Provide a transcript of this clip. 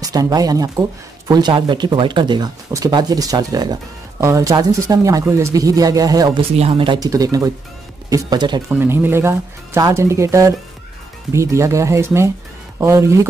Stand by, यानी आपको full charge battery provide कर देगा। उसके बाद ये डिस्चार्ज हो जाएगा। और चार्जिंग सिस्टम या माइक्रो USB ही दिया गया है। ऑब्वियसली यहाँ हमें टाइप C तो देखने को इस बजट हेडफोन में नहीं मिलेगा। चार्ज इंडिकेटर भी दिया गया है इसमें। और यही।